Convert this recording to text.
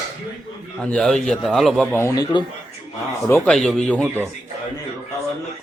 સાંજે આવી ગયા હતા. હાલો બાપા, હું નીકળું, રોકાઈ જાઓ, બીજું હું તો. નહીં, રોકાવાનું.